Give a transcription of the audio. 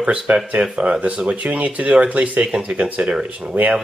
Perspective, this is what you need to do, or at least take into consideration. We have